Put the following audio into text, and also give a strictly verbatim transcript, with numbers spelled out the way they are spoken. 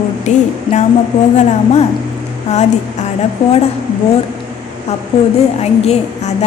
போட்டி, நாம போகலாமா? ஆதி: அட போடா போர். அப்போது அங்கே. அதான்.